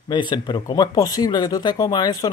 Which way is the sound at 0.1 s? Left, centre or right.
Centre.